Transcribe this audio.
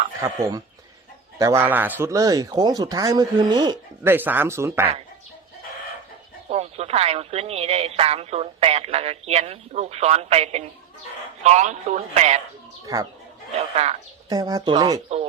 ครับผม แต่ว่าล่าสุดเลย โค้งสุดท้ายเมื่อคืนนี้ได้ 308 โค้งสุดท้ายเมื่อคืนนี้ได้ 308 แล้วก็เขียนลูกศรไปเป็น 208 ครับ แล้วก็ แต่ว่าตัวเลข สองตัว